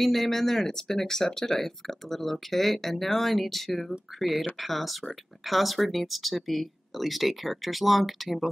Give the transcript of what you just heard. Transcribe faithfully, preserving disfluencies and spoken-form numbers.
Name in there and it's been accepted. I've got the little OK, and now I need to create a password. My password needs to be at least eight characters long, contain both